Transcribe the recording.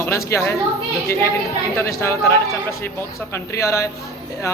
Organise किया है, जो कि एक international karate championship बहुत सा कंट्री आ रहा है।